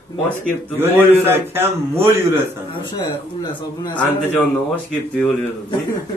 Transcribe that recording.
Osh kelibdi, Yo'l yursang ham mo'l yurasan. O'sha xullas obunachilar. Andijondan osh kelibdi, yo'l yurib.